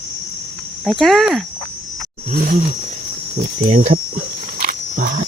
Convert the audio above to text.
ไปจ้า แดงครับ ปาด